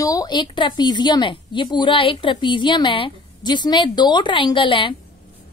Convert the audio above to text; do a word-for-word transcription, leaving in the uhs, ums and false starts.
जो एक ट्रेपीजियम है, ये पूरा एक ट्रेपीजियम है जिसमें दो ट्राइंगल हैं।